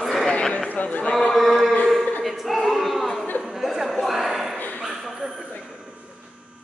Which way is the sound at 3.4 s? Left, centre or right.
Centre.